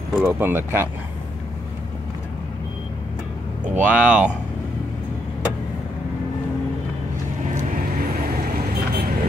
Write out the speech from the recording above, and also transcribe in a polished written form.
Pull open the cap. Wow.